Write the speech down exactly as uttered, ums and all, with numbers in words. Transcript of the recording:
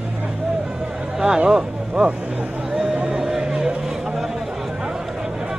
Saay oh oh.